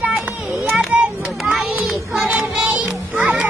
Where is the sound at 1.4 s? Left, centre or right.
Centre.